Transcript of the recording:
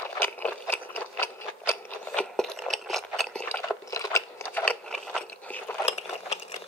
(no speech)